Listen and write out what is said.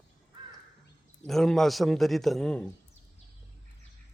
늘 말씀드리던.